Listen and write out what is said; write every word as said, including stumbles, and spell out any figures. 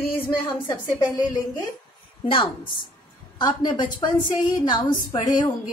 Series में हम सबसे पहले लेंगे नाउन्स। आपने बचपन से ही नाउन्स पढ़े होंगे।